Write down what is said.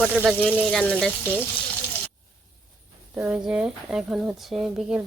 পটল ভাজি হলে রান্নাটা শেষ। তো ওই যে এখন হচ্ছে বিকেল।